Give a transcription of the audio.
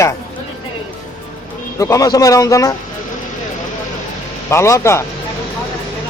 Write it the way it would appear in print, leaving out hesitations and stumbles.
তো কমায় সময় রাউন্ড জানা ভালো আটা।